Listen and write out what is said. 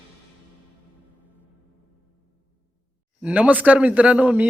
नमस्कार मित्रांनो, मी.